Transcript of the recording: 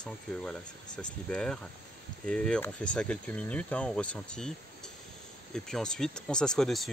Sent que voilà, ça se libère. Et on fait ça quelques minutes, hein, on ressentit. Et puis ensuite, on s'assoit dessus.